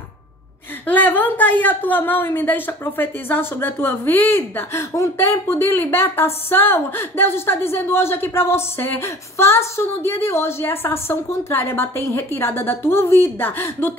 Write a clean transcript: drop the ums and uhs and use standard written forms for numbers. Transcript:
Levanta aí a tua mão e me deixa profetizar sobre a tua vida. Um tempo de libertação. Deus está dizendo hoje aqui para você: faço no dia de hoje essa ação contrária bater em retirada da tua vida, do